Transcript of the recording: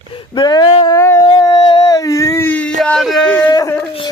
রে। ইয়ারে।